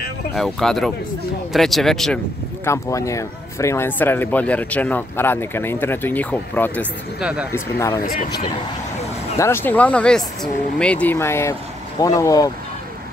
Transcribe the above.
Evo u kadru, treće veče kampovanje freelancera ili bolje rečeno radnika na internetu i njihov protest ispred Narodne skupštine. Današnja glavna vest u medijima je ponovo